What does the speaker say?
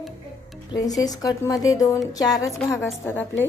Princess कटमध्ये 2-4च भाग असतात आपले.